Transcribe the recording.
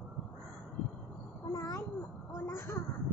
Unahan, unahan.